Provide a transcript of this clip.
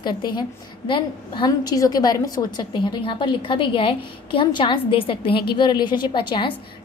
करते हैं, then हम चीज़ों के बारे में सोच सकते हैं। तो यहाँ पर लिखा भी गया है कि हम चांस दे सकते हैं, give your relationship a chance।